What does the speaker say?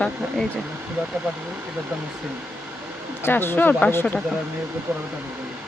টাকা। এই যে 400 আর 500 টাকা।